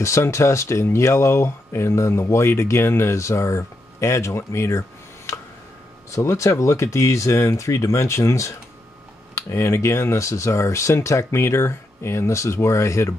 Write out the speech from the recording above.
The Suntest in yellow, and then the white again is our Agilent meter. So let's have a look at these in three dimensions. And again, this is our Syntech meter, and this is where I hit a